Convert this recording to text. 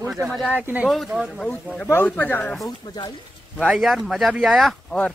Pool पे मजा आया कि नहीं? बहुत बहुत बहुत मजा आया, बहुत मजा आई भाई यार, मजा भी आया और।